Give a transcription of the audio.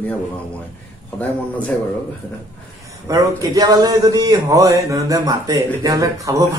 ধুনীয়া বনাওঁ মই, সদায় মন নাযায় বাৰু। বাৰু, কেতিয়াবালে যদি হয় নয়নদাই মাতে, তেতিয়াহ'লে খাব।